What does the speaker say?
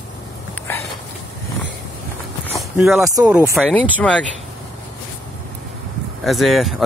Mivel a szórófej nincs meg, ezért a